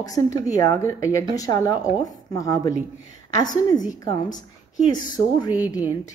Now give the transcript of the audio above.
Walks into the Yajnashala of Mahabali. As soon as he comes, he is so radiant.